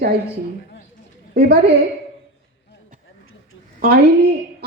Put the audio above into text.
চাইছি। এবারে আইনি।